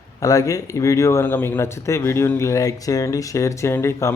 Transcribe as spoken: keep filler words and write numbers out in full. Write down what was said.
అలాగే ఈ వీడియో కనుక మీకు నచ్చితే వీడియోని లైక్ చేయండి, షేర్ చేయండి, కామెంట్.